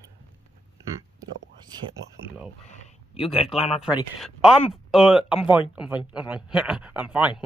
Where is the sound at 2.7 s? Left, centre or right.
Left.